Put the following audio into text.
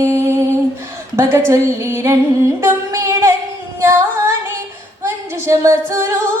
ബക ചൊല്ലി രണ്ടും ഇടഞ്ഞാനേ വഞ്ചുഷമസുരൂ.